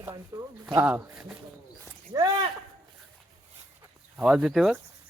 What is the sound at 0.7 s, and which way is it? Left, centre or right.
Speech, centre.